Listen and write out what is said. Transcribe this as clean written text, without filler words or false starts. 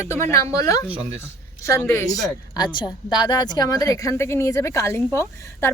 তোমার নাম বলো? সন্দেশ। সন্দেশ। আচ্ছা, দাদা আজকে আমাদের এখান থেকে নিয়ে যাবে কালিম্পং। তার।